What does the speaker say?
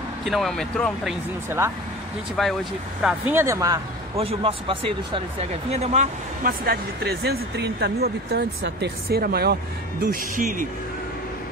Que não é um metrô, é um trenzinho, sei lá. A gente vai hoje pra Viña del Mar. Hoje o nosso passeio do História de Cego é Viña del Mar, uma cidade de 330 mil habitantes, a terceira maior do Chile.